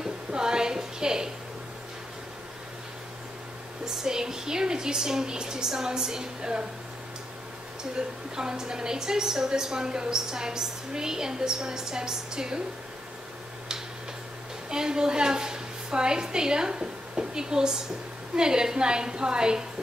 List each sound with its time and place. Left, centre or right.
0.3 s a sound: centre
3.8 s a woman's voice: centre
8.4 s a woman's voice: centre
14.7 s a woman's voice: centre